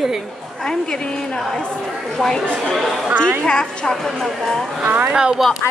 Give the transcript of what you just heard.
I'm getting a white decaf chocolate mocha. Oh, well, I